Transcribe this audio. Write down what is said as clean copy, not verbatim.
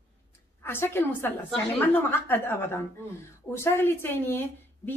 على شكل مثلث. يعني منه معقد ابدا. وشغله ثانية.